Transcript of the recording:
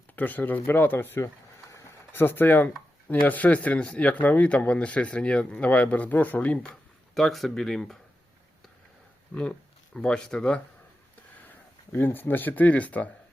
То, що розбирав там все. Состояние шестерен, як нові, там вони шестерні, я на Viber сброшу, лімб. Так собі лімб. Ну, бачите, да? Він на 400.